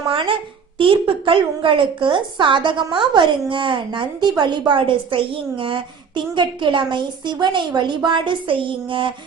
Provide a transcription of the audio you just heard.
தீர்ப்புகள் உங்களுக்கு சாதகமா வருங்க. நந்தி வழிபாடு செய்யுங்க. திங்கட்கிழமை சிவனை வழிபாடு செய்யுங்க.